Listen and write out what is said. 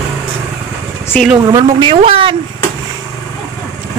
Silong naman mong niuwan.